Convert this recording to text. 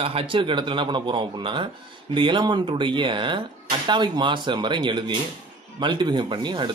H இருக்க இடத்துல என்ன பண்ண போகிறோம் அப்படின்னா இந்த எலமெண்ட்டுடைய அட்டாமிக் மாஸ் நம்பரை இங்கே எழுதி மல்டிப்ளை பண்ணி அடுத்து.